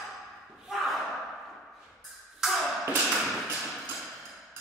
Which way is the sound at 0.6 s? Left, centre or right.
Centre.